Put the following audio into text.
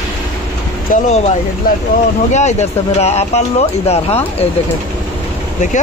चलो भाई headlight on हो गया। इधर से मेरा अपालो इधर, हाँ ये देखे देखिए।